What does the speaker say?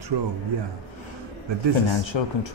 Control, yeah. But this Financial control.